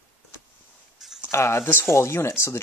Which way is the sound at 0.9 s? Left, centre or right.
Centre.